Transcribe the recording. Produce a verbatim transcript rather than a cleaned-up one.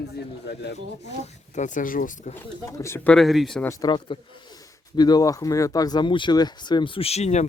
Та це жорстко. Короче, перегрівся наш трактор. Бідолаху, ми його так замучили своїм сушінням.